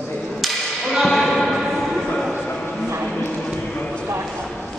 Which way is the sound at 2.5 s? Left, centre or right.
Centre.